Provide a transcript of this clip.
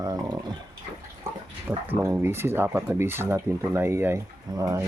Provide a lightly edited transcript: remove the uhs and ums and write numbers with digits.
Tatlong bisis, apat na bisis natin ito naiyay.